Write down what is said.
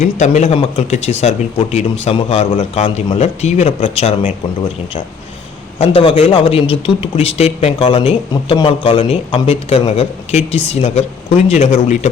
தமிழக மக்கள் கட்சி சார்பில் போட்டியிடும் சமூக ஆர்வலர் காந்தி மலர் தீவிர பிரச்சாரம் மேற்கொண்டு வருகின்றார். அந்த வகையில் அவர் இன்று Thoothukudi State Bank colony, Muthammal colony, Ambedkar Nagar, KTC Nagar, Kurinji Nagar உள்ளிட்ட